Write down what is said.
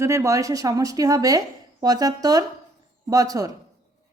বয়সের সমষ্টি হবে 75 বছর।